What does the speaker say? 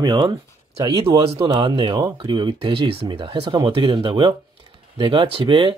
자, it was 또 나왔네요. 그리고 여기 that이 있습니다. 해석하면 어떻게 된다고요? 내가 집에